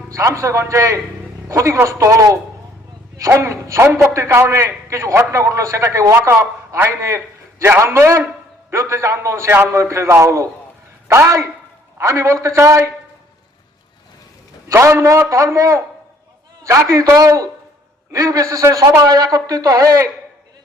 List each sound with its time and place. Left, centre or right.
0.1 s a man's voice: right
3.2 s a woman's voice: right
14.7 s a man's voice: right
17.2 s a man's voice: right
19.0 s a woman's voice: right